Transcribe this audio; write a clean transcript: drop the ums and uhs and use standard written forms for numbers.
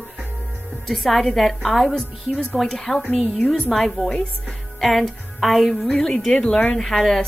decided that he was going to help me use my voice, and I really did learn how to